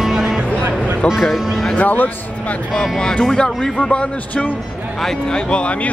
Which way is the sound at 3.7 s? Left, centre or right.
Left.